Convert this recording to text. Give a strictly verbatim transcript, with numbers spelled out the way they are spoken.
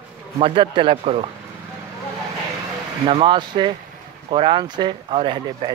मदद तलब करो नमाज से, कुरान से और अहले बैत।